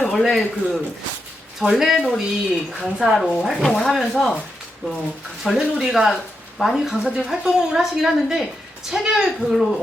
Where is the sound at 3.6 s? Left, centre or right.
Centre.